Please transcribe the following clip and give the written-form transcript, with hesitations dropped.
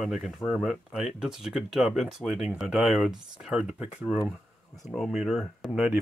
To confirm it, I did such a good job insulating the diodes, it's hard to pick through them with an ohmmeter.